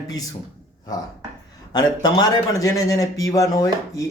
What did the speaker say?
પીશું. હા, અને તમારે પણ જેને જેને પીવાનો હોય એ.